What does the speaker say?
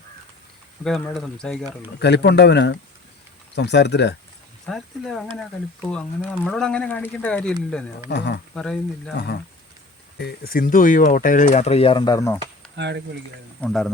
ഒക്കെ നമ്മളോട് സംസാരിക്കാറുള്ളൂ. കലിപ്പുണ്ടോ അവന് സംസാരത്തില്? സംസാരത്തില് അങ്ങനെ കലിപ്പോ അങ്ങനെ നമ്മളോട് അങ്ങനെ കാണിക്കേണ്ട കാര്യമില്ലല്ലോ, അതുകൊണ്ട് പറയുന്നില്ല. സിന്ധു ഈ ഓട്ടോയിൽ യാത്ര ചെയ്യാറുണ്ടായിരുന്നോ? ആ, ഇടയ്ക്ക് വിളിക്കായിരുന്നു. ഉണ്ടായിരുന്നു.